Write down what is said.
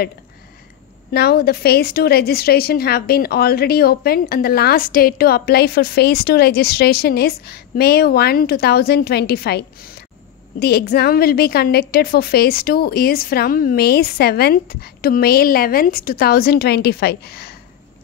Now the phase 2 registration have been already opened and the last date to apply for phase 2 registration is May 1, 2025. The exam will be conducted for phase 2 is from May 7th to May 11th, 2025.